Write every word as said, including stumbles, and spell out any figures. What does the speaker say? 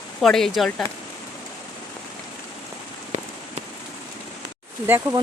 পড়ে এই জলটা। দেখো।